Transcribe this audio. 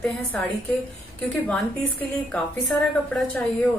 हैं साड़ी के, क्योंकि वन पीस के लिए काफी सारा कपड़ा चाहिए।